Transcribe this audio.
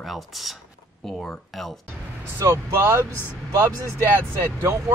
Else. Or else. So Bubs' dad said, don't worry.